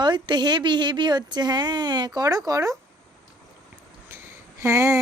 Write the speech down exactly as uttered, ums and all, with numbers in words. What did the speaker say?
ওই তো heavy heavy হচ্ছে। হ্যাঁ, করো করো। হ্যাঁ।